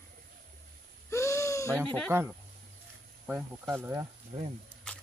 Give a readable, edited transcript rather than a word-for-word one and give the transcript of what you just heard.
Vaya a enfocarlo. Vaya a enfocarlo ya. Ven.